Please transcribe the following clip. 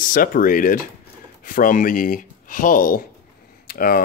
Separated from the hull.